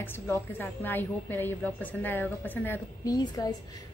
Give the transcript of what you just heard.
Next blog के साथ में। I hope मेरा ये ब्लॉग पसंद आया होगा। पसंद आया तो प्लीज़ गाइस।